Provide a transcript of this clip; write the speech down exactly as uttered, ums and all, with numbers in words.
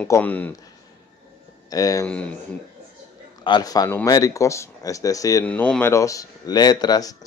Con eh, alfanuméricos, es decir, números, letras.